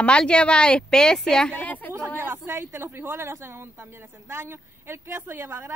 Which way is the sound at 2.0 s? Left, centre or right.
Right.